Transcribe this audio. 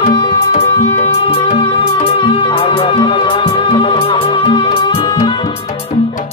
Ayo, silakan.